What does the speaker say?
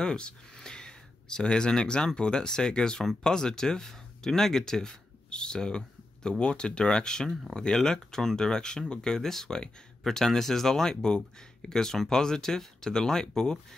Goes. So here's an example. Let's say it goes from positive to negative. So the water direction, or the electron direction, will go this way. Pretend this is the light bulb. It goes from positive to the light bulb.